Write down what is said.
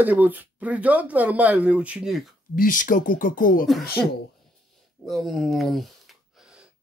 Кто-нибудь придет нормальный ученик? Мишка Кока-Кола пришел.